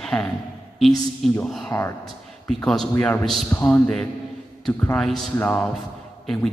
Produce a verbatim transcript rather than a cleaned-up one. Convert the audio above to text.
Hand, is in your heart, because we are responded to Christ's love and we.